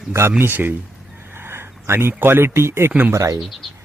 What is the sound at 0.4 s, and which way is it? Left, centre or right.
Speech, right.